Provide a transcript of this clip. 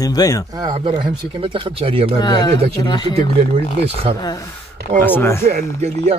باينة. عبد الرحيم مسكين ما تاخذش عليا، الله يرضي عليه، داكشي اللي كنت يقول الوالد الله يسخر. وفعلا قال لي.